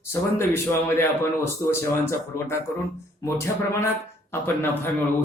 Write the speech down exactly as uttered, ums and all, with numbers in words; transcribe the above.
सबंध विश्वामध्ये आपण वस्तू व सेवांचा पुरवठा करून मोठ्या प्रमाणात आपण नफा मिळवू.